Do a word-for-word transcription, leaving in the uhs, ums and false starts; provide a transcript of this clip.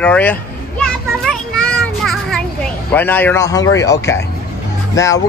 Are you? Yeah, but right now I'm not hungry. Right now you're not hungry? Okay. Now we're